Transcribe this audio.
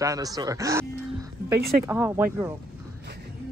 Dinosaur. Basic white girl.